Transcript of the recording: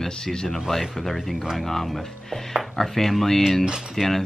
This season of life with everything going on with our family and Deanna.